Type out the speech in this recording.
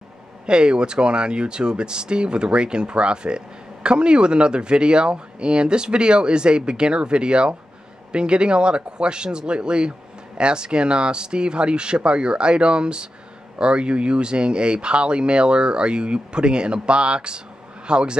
Hey, what's going on YouTube? It's Steve with Raiken Profit, coming to you with another video, and this video is a beginner video. Been getting a lot of questions lately asking, Steve, how do you ship out your items? Are you using a poly mailer? Are you putting it in a box? How exactly